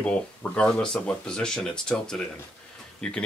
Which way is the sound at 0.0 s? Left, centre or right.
Centre.